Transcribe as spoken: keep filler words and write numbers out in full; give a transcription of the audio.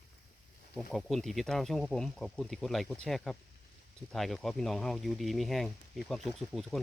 ผมขอบคุณที่ติดตามชมครับผมขอบคุณที่กดไลค์กดแชร์ครับ สุดท้ายก็ขอพี่น้องเฮาอยู่ดีมีแห้งมีความสุขสุขสุขคน